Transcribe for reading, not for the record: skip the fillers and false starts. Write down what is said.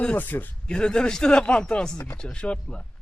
Sür. Geri dönüşte de pantolonsuz gideceğim, şortla.